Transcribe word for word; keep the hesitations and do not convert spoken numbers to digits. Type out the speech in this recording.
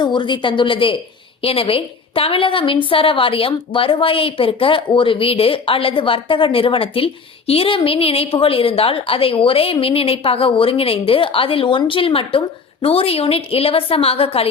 உறுதி தந்துள்ளது. எனவே தமிழக மின்சார வாரியம் வருவாயை பெருக்க ஒரு வீடு அல்லது வர்த்தக நிறுவனத்தில் இரு மின் இணைப்புகள் இருந்தால் அதை ஒரே மின் இணைப்பாக ஒருங்கிணைந்து அதில் ஒன்றில் மட்டும் நூறு யூனிட் இலவசமாக.